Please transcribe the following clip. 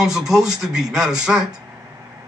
I'm supposed to be. Matter of fact.